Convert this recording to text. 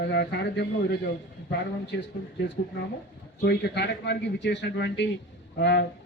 సారథ్యంలో ఈరోజు ప్రారంభం చేసుకుంటున్నాము. సో ఈ కార్యక్రమానికి విచ్చేసినటువంటి